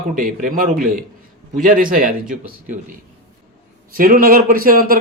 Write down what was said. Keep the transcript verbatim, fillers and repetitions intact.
कुटे, प्रेमा रुगले, पूजा देसाई आदींची उपस्थिती होती. सेलू नगर परिषद अंतर्गत.